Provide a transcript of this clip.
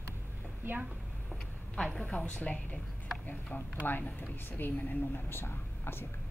Ja aikakauslehdet, jotka on lainattavissa, viimeinen numero saa asiakkaat.